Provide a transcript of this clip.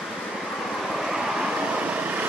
(no speech)